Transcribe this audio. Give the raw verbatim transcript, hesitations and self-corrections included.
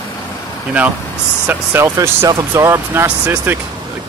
You know, selfish, self-absorbed, narcissistic.